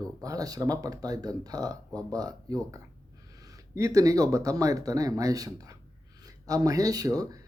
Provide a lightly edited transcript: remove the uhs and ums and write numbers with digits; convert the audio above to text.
ಬಹಳ ಶ್ರಮ ಪಡ್ತಾ ಇದ್ದಂಥ ಒಬ್ಬ ಯುವಕ. ಈತನಿಗೆ ಒಬ್ಬ ತಮ್ಮ ಇರ್ತಾನೆ, ಮಹೇಶ್ ಅಂತ. ಆ ಮಹೇಶು.